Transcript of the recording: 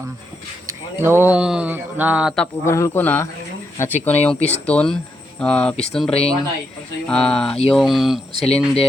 Nung na top overhaul ko na, na-check ko na yung piston, piston ring, yung cylinder.